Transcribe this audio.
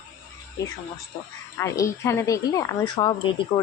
এই সমস্ত। আর এইখানে দেখলে আমি সব রেডি করে।